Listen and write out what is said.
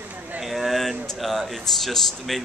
And it's just made